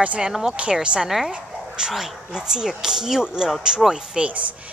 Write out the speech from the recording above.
Carson Animal Care Center. Troy, let's see your cute little Troy face.